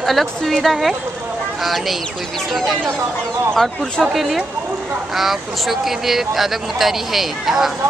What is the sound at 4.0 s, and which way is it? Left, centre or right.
Speech, centre.